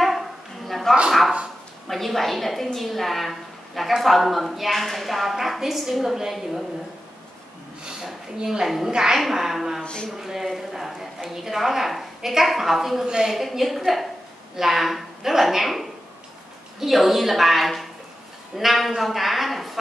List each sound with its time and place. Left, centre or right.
0.0 s bow-wow: centre
1.9 s a woman's voice: centre
8.0 s a woman's voice: centre
13.0 s a woman's voice: centre
13.3 s a woman's voice: centre